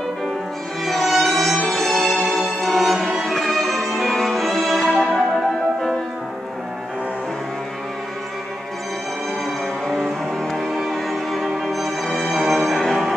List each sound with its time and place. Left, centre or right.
0.8 s music: centre
1.7 s violin: centre
9.8 s music: centre